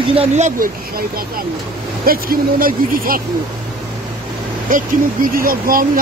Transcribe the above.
Yenə niyə qoyub ki, Şəhid Həsənov? Heç kimin ona gücü çatmır. Heç kimin gücü yox, qanun.